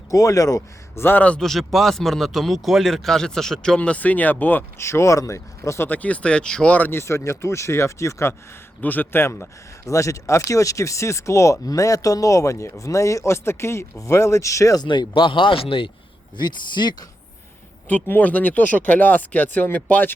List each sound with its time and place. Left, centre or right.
0.1 s speech: left
1.0 s speech: left
1.4 s speech: centre
3.8 s speech: left
4.8 s speech: left
5.9 s speech: centre
6.7 s speech: left
7.0 s speech: left
8.8 s speech: left
9.8 s speech: left
14.8 s speech: left
16.4 s speech: left
18.1 s speech: left